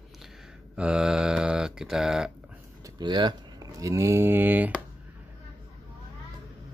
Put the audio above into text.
Kita cek dulu ya. Ini.